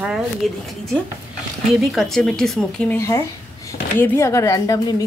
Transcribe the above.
है। ये देख लीजिए, ये भी कच्चे मिट्टी स्मोकी में है। ये भी अगर रैंडमली।